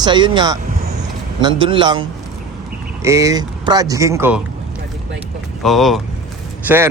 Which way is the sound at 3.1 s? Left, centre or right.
Centre.